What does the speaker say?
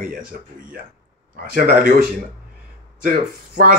颜色不一样啊。现在流行了这个发。